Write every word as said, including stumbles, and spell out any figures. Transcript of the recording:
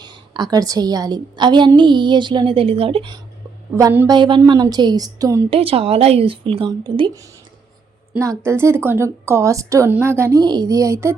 అక్కడ చెయ్యాలి. అవి అన్నీ ఈ ఏజ్లోనే తెలియదు కాబట్టి one by one మనం చేయిస్తూ ఉంటే చాలా యూస్ఫుల్గా ఉంటుంది. నాకు తెలిసి ఇది కొంచెం కాస్ట్ ఉన్నా కానీ ఇది అయితే.